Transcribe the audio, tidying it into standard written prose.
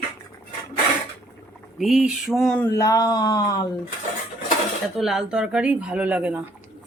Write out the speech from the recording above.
ভীষণ লাল, এত লাল তরকারি ভালো লাগে না।